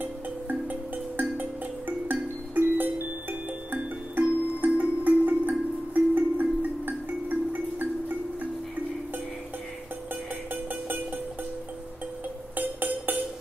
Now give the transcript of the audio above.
(no speech)